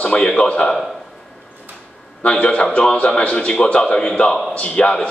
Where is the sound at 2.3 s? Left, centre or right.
Centre.